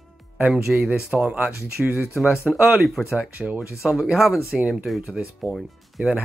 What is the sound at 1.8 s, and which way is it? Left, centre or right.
Speech, centre.